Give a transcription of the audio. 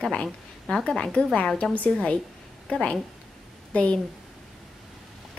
Các bạn. Đó, các bạn cứ vào trong siêu thị, các bạn tìm.